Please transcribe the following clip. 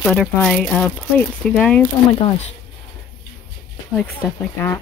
Butterfly plates, you guys. Oh my gosh. I like stuff like that.